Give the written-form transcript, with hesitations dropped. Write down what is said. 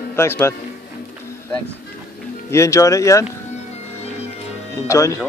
Thanks, man. Thanks. You enjoying it, Jan? Enjoying?